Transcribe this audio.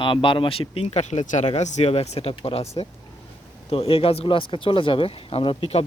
12 মাসি পিঙ্ক কাঁঠালের চারা গাছ, geo bag set up করা আছে। তো এই গাছগুলো আজকে চলে যাবে, আমরা পিক আপ।